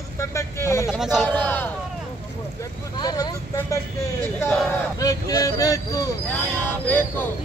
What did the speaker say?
ತಂಡಕ್ಕೆ, ತಂಡಕ್ಕೆ ಬೇಕೇ ಬೇಕು.